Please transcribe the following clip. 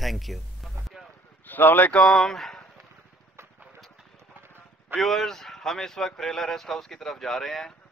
Thank you. अस्सलाम वालेकुम viewers, हम इस वक्त फरेला रेस्ट हाउस की तरफ जा रहे हैं।